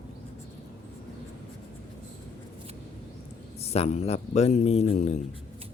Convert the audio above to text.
สำหรับเบิ้ลมี11